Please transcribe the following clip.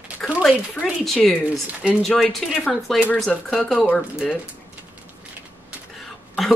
Kool-Aid Fruity Chews. Enjoy two different flavors of cocoa or...